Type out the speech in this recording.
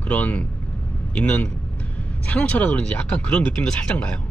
그런 있는 상용차라 그런지 약간 그런 느낌도 살짝 나요.